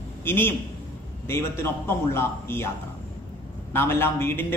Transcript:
ഇനിയും ദൈവത്തിനൊപ്പമുള്ള ഈ യാത്ര നാമെല്ലാം വീടിന്റെ.